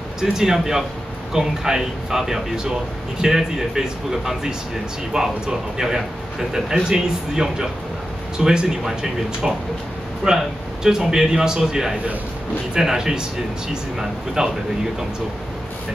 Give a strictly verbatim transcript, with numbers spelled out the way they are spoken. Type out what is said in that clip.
就是尽量不要公开发表，比如说你贴在自己的 Facebook 帮自己吸人气，哇，我做的好漂亮等等，还是建议私用就好了，除非是你完全原创的，不然就从别的地方收集来的，你再拿去吸人气是蛮不道德的一个动作。对。